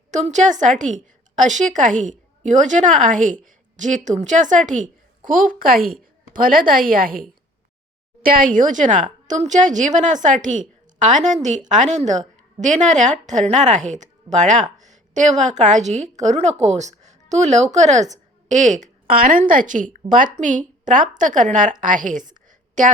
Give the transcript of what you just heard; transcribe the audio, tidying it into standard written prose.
तुमच्यासाठी अशी काही योजना आहे जी तुमच्यासाठी खूप काही फलदायी आहे. त्या योजना तुमच्या जीवनासाठी आनंदी आनंद देणाऱ्या ठरणार आहेत. बाळा, तेव्हा काळजी करू नकोस. तू लवकरच एक आनंदाची बातमी प्राप्त करणार आहेस. त्या.